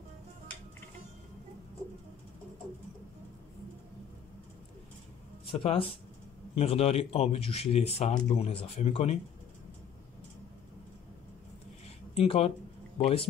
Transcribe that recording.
سپس مقداری آب جوشیده سرد به اون اضافه می‌کنیم. این کار باعث